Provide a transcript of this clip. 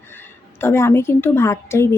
তবে আমি কিন্তু ভাতটাই।